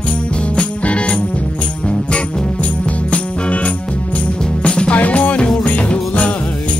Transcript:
I want you realize.